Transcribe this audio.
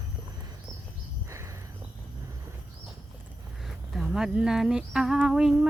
Tamad na ni Awing.